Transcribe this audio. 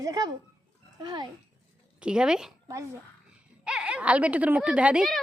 খাবো। কি খাবি? আলবেটে তোর মুখটা দেখা দি।